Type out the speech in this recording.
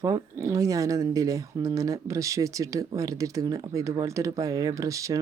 അപ്പോൾ ഞാനതുണ്ടില്ലേ ഒന്നിങ്ങനെ ബ്രഷ് വെച്ചിട്ട് വരതിയെടുത്തിക്കണ്. അപ്പോൾ ഇതുപോലത്തെ ഒരു പഴയ ബ്രഷ്.